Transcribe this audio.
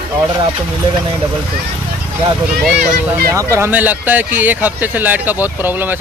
Order आपको मिलेगा नहीं डबल से, क्या करूँ, बहुत परेशान। यहाँ पर हमें लगता है कि एक हफ्ते से लाइट का बहुत प्रॉब्लम है।